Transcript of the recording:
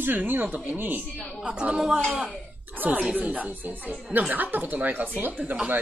22の時に、あ、子供は、そうそういるんだ。そうそうそうそう。でもね、会ったことないから育ててもない。